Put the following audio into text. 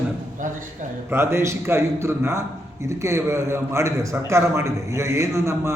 ಪ್ರಾದೇಶಿಕ ಆಯುಕ್ತರನ್ನ ಇದಕ್ಕೆ ಮಾಡಿದೆ, ಸರ್ಕಾರ ಮಾಡಿದೆ. ಈಗ ಏನು ನಮ್ಮ.